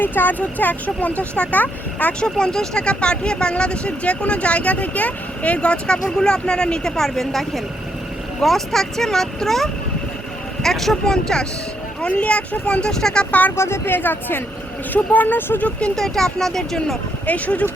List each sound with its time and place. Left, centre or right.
0.0 s speech: left
2.2 s speech: centre
12.0 s speech: left
12.9 s speech: centre
13.6 s speech: left
16.0 s speech: centre
17.2 s speech: left